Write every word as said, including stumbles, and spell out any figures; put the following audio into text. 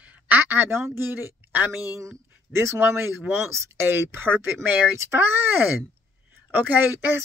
I, I don't get it. I mean, this woman wants a perfect marriage. Fine. Okay, that's